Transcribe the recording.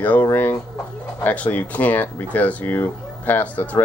O-ring. Actually, you can't because you pass the thread.